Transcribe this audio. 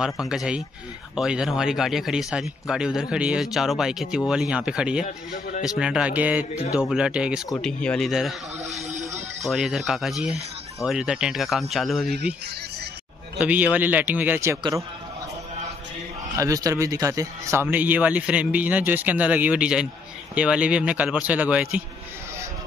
हमारा पंकज है ही। और इधर हमारी गाड़ियाँ खड़ी है, सारी गाड़ी उधर खड़ी है, चारों बाइकें थी वो वाली यहाँ पे खड़ी है। स्प्लेंडर आगे है, दो बुलेट एक स्कूटी ये वाली इधर है। और इधर काका जी है। और इधर टेंट का काम चालू है अभी भी। तो अभी ये वाली लाइटिंग वगैरह चेक करो, अभी उस तरफ भी दिखाते। सामने ये वाली फ्रेम भी ना जो इसके अंदर लगी हुई डिजाइन, ये वाली भी हमने कल परसों लगवाई थी।